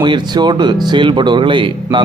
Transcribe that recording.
முயற்சியோடு செயல்படுபவர்களை நான்.